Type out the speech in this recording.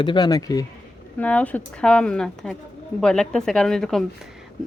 দিবা নাকি? না, ওষুধ খাওয়াম না, থাক, ভয় লাগতেছে, কারণ এরকম।